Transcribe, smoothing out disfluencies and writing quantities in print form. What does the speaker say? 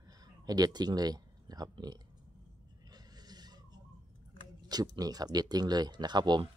ให้เด็ดทิ้งเลยนะครับนี่ ชึบนี่ครับเด็ดทิ้งเลยนะครับผม